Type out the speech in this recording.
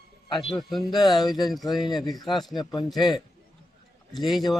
આટલું સુંદર આયોજન કરીને વિકાસને પંથે લઈ જવા.